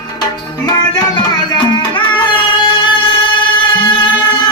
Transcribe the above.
माझा बाजाना.